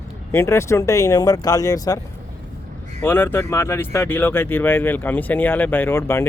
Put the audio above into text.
Interest ఉంటే ఈ నెంబర్కి కాల్ చేయరు సార్. ఓనర్ తోటి మాట్లాడిస్తా. డీలోకి అయితే 25,000 కమిషన్ ఇవ్వాలి. బై రోడ్ బండి.